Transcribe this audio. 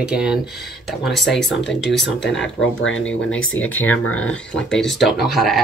Again, that want to say something, do something, act real brand new when they see a camera, like they just don't know how to